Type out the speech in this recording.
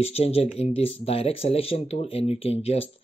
Is changed in this direct selection tool, and you can just